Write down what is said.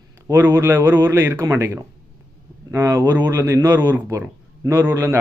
ஒரு ஊரில் இருக்க மாட்டேங்கிறோம். ஒரு ஊர்லேருந்து இன்னொரு ஊருக்கு போகிறோம், இன்னொரு ஊர்லேருந்து.